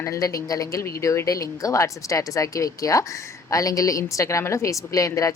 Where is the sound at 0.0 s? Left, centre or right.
Left.